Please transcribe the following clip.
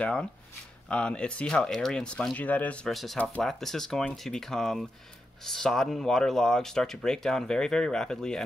Down. See how airy and spongy that is versus how flat. This is going to become sodden, waterlogged, start to break down very, very rapidly, and